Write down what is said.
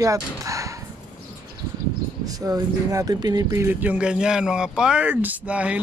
So hindi natin pinipilit yung ganyan, mga pards, dahil